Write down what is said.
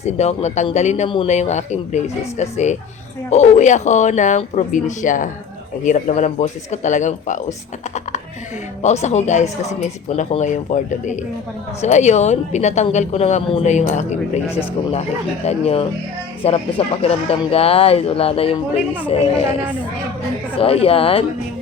Ni Doc na tanggalin na muna yung aking braces kasi uuwi ako ng probinsya. Ang hirap naman ng boses ko, talagang paus. Paus ako, guys, kasi may sipon ako ngayon for today. So ayun, pinatanggal ko na nga muna yung aking braces kung nakikita nyo. Sarap na sa pakiramdam, guys, wala na yung braces. So ayan.